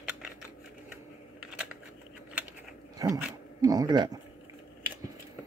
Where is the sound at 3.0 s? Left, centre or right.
Centre.